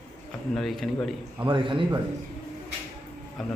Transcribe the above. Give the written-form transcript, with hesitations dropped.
আপনার এখানেই বাড়ি? আমার এখানেই বাড়ি। আপনার।